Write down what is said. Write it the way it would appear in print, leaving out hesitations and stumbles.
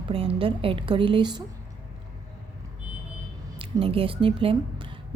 આપણે અંદર એડ કરી લઈશું અને ગેસની ફ્લેમ.